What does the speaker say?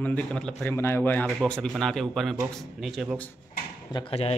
मंदिर का मतलब फ्रेम बनाया हुआ है। यहाँ पे बॉक्स अभी बना के ऊपर में बॉक्स, नीचे बॉक्स रखा जाए।